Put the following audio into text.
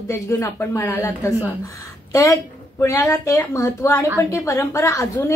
उद्देश घेऊन आपण म्हणाला तसं ते पुण्याला ते महत्व आणि पण ती परंपरा अजूनही.